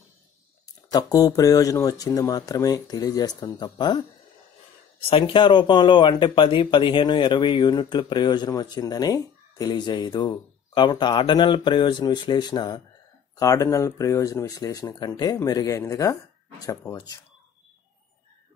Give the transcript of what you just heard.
తక్కువ ప్రయోజనం వచ్చింది మాత్రమే తెలియజేస్తుంది తప్ప సంఖ్యా రూపంలో అంటే 10, 15, 20 యూనిట్ల ప్రయోజనం వచ్చిందని తెలియజేయదు. కాబట్టి ఆర్డినల్ ప్రయోజన విశ్లేషణ కార్డినల్ ప్రయోజన విశ్లేషణ కంటే మెరుగైనదిగా చెప్పవచ్చు.